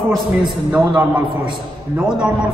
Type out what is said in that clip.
Force means no normal force. No normal.